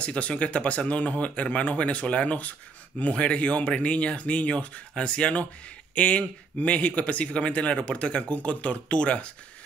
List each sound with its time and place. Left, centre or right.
0.0 s speech: left